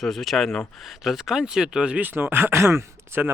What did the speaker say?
Звичайну традесканцію, то, звісно, це.